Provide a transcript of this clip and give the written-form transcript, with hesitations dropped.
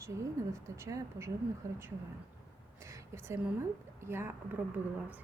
Що їй не вистачає поживних речовин. І в цей момент я обробила всі.